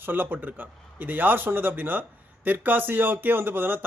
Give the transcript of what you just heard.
சொல்லப்பட்டிருக்கான். இது யார் சொன்னது அப்படின்னா, தெற்காசியாவுக்கே வந்து பார்த்தீங்கன்னா